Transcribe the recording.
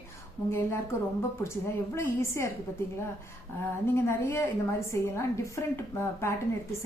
உங்கள் எல்லாருக்கும் ரொம்ப பிடிச்சதா? எவ்வளோ ஈஸியாக இருக்குது பார்த்தீங்களா? நீங்கள் நிறைய இந்த மாதிரி செய்யலாம். டிஃப்ரெண்ட் பேட்டர்ன் எடுத்து.